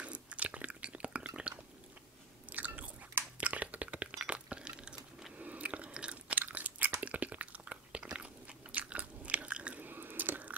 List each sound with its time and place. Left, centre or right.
0.0 s chewing: right
2.5 s biting: right
3.3 s a sound: right
4.2 s clink: centre
5.4 s chewing: right
6.4 s crunch: right
7.0 s biting: right
9.8 s drip: right